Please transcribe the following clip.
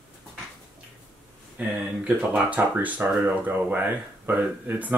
And get the laptop restarted, it'll go away. But it's